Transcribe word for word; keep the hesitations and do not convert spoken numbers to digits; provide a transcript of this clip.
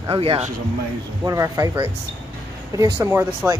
Oh, yeah. This is amazing. One of our favorites. But here's some more of the select.